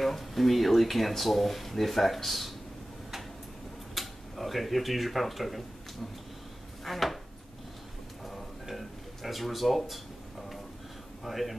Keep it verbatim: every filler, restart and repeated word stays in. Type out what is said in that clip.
Immediately cancel the effects. Okay, you have to use your pounce token. I know. Uh, and as a result, uh, I am.